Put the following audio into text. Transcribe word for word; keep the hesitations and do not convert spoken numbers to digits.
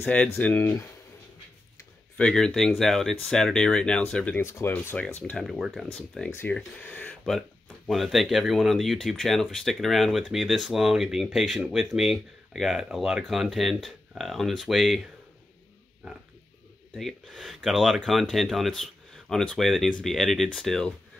Heads and figuring things out. It's Saturday right now, so everything's closed, so I got some time to work on some things here. But I want to thank everyone on the YouTube channel for sticking around with me this long and being patient with me. I got a lot of content uh, on this way. Uh, take it. Got a lot of content on its on its way that needs to be edited still.